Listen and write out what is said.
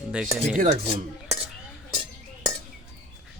দেখে নিন। রাখুন।